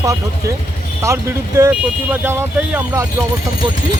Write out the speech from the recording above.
পাট হচ্ছে, তার বিরুদ্ধে প্রতিবাদ জানাতেই আমরা আজকে অবস্থান করছি।